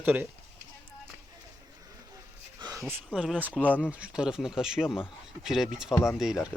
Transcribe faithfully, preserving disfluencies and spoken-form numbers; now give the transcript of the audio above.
Oraya. Bu sıralar biraz kulağının şu tarafını kaşıyor ama pire bit falan değil arkadaşlar.